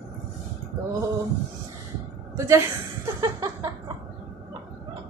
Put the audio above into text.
तो।